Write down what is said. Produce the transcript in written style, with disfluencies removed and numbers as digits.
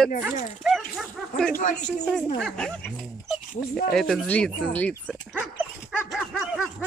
Гля, гля. А ты говоришь, не узнала. Узнала. Этот злится, злится.